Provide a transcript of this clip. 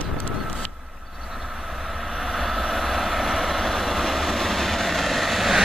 (no speech)